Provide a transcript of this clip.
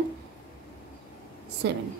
70।